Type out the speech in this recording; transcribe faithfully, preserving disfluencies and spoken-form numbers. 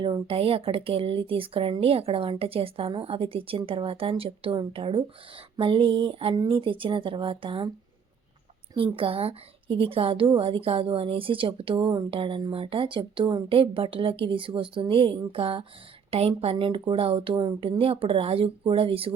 ఉంటాయి, అక్కడికి వెళ్ళి తీసుకురండి, అక్కడ వంట చేస్తాను అవి తెచ్చిన తర్వాత అని చెప్తూ ఉంటాడు. మళ్ళీ అన్నీ తెచ్చిన తర్వాత ఇంకా ఇవి కాదు అది కాదు అనేసి చెబుతూ ఉంటాడనమాట. చెప్తూ ఉంటే భటులకి విసుగు వస్తుంది. ఇంకా టైం పన్నెండు కూడా అవుతూ ఉంటుంది. అప్పుడు రాజుకు కూడా విసుగు.